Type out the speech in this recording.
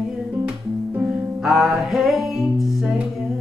it, I hate to say it.